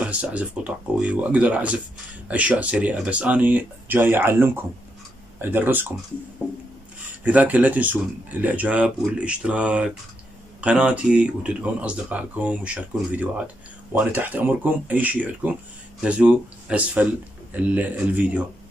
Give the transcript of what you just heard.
هسه اعزف قطع قوية وأقدر اعزف أشياء سريعة، بس أنا جاي اعلمكم ادرسكم. لذلك لا تنسون الإعجاب والاشتراك قناتي وتدعون اصدقائكم وتشاركون الفيديوهات، وأنا تحت امركم. اي شيء عندكم نزلوه أسفل الفيديو.